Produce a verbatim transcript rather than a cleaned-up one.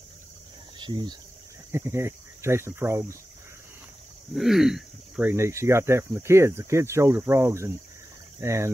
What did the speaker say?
She's chasing frogs. Pretty neat. She got that from the kids. The kids showed her frogs, and and.